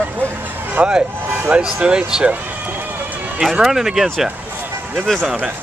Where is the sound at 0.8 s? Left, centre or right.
Right.